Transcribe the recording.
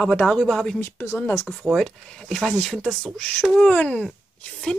Aber darüber habe ich mich besonders gefreut. Ich weiß nicht, ich finde das so schön. Ich finde